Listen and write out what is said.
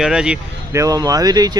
હરાજી લેવામાં આવી રહી છે.